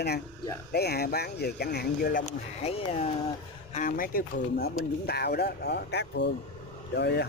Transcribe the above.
Nè. Dạ. Lấy hàng bán về chẳng hạn như Long Hải, mấy cái phường ở bên Vũng Tàu đó, đó các phường rồi.